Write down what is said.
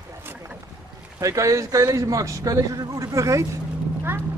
Hey, kan je lezen, Max? Kan je lezen hoe de brug heet?